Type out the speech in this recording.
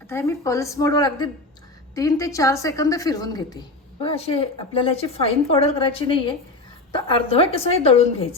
आता हे मी पल्स मोडवर अगदी 3 ते 4 सेकंद फिरवून घेते. बघा, असे आपल्याला याची फाईन पावडर करायची नाही आहे, तर अर्धवट असं हे दळून घ्यायचं.